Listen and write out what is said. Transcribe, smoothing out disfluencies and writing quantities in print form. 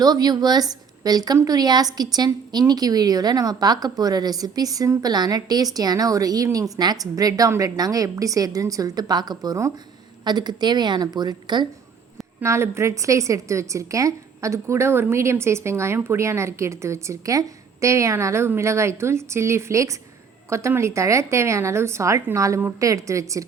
Hello viewers, welcome to Riyas Kitchen. இன்றைக்கி வீடியோவில் நம்ம பார்க்க போகிற ரெசிபி சிம்பிளான டேஸ்டியான ஒரு evening snacks bread omelette தாங்க. எப்படி செய்யுதுன்னு சொல்லிட்டு பார்க்க போகிறோம். அதுக்கு தேவையான பொருட்கள்: 4 பிரெட் ஸ்லைஸ் எடுத்து வச்சுருக்கேன். அது கூட ஒரு மீடியம் சைஸ் வெங்காயம் பொடியாக நறுக்கி எடுத்து வச்சுருக்கேன். தேவையான அளவு மிளகாய்த்தூள், சில்லி ஃப்ளேக்ஸ், கொத்தமல்லி தழை, தேவையான அளவு சால்ட், 4 முட்டை எடுத்து வச்சுருக்கேன்.